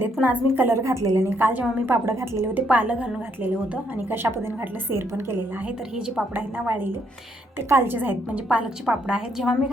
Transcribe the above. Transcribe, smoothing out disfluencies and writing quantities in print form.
पण आज मी कलर घातलेला नाही. काल जेव्हा मी पापडं घातलेले होते, पालक घालून घातलेलं होतं आणि कशा पद्धतीने घातलं शेअर पण केलेलं आहे. तर ही जी पापडं आहेत ना वाळलेले, ते कालचेच आहेत, म्हणजे पालकचे पापडं आहेत. जेव्हा मी